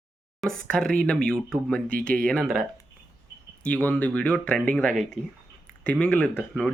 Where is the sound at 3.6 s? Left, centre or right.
Left.